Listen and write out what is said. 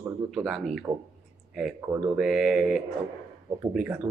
Soprattutto da amico, ecco, dove ho pubblicato.